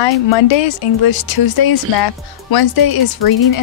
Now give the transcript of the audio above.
Monday is English, Tuesday is math, Wednesday is reading.